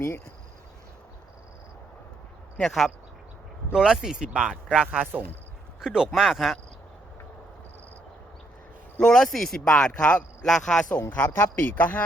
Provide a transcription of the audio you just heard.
นี้ เนี่ยครับ โลละ40 บาท ราคาส่ง คือดกมากฮะ โลละ40 บาทครับ ราคาส่งครับ ถ้าปลีกก็